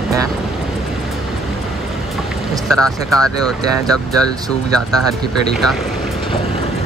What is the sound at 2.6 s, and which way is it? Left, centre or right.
Speech, centre.